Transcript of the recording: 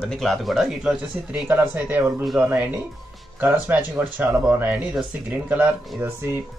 Cloth కూడా. వీటిలో వచ్చేసి 3 కలర్స్ అయితే అవైలబుల్ గా ఉన్నాయండి. కలర్స్ మ్యాచింగ్ కూడా చాలా బాగున్నాయండి. ఇది వచ్చి గ్రీన్ కలర్, ఇది వచ్చి